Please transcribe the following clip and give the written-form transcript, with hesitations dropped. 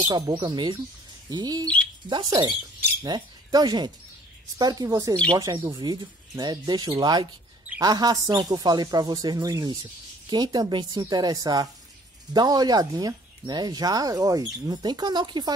Boca a boca mesmo e dá certo, né? Então, gente, espero que vocês gostem aí do vídeo, né? Deixa o like. A ração que eu falei para vocês no início, quem também se interessar, dá uma olhadinha, né? Já, olha, não tem canal que